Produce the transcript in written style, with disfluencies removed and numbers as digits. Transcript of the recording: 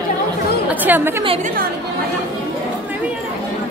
اچھا، میں کہیا میں وی تاں نانکے۔ میں وی جانا۔